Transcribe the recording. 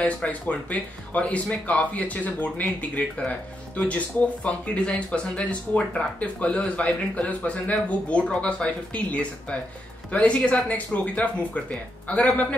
इस price point पे, और इसमें काफी अच्छे से बोट ने इंटीग्रेट करा है। तो जिसको फंकी डिजाइन पसंद है, जिसको attractive colours, vibrant colours पसंद है, वो बोट रॉकर्स 550 ले सकता है। तो इसी के साथ नेक्स्ट प्रो की तरफ मूव करते हैं। अगर अब मैं अपने